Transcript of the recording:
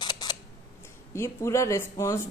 ये पूरा रिस्पॉन्स।